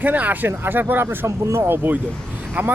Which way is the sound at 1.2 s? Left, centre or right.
Right.